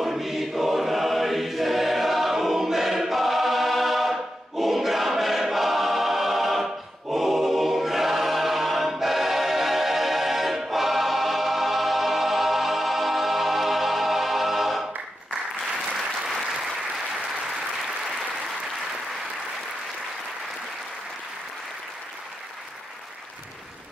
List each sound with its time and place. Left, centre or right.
0.0 s choir: centre